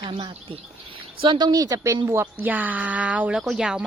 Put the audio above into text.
มาอัปเดต ส่วนตรงนี้จะเป็นบวบยาวแล้วก็ยาว